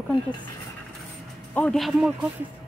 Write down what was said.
You can just, oh, they have more coffees.